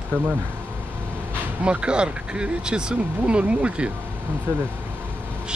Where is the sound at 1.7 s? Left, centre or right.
Right.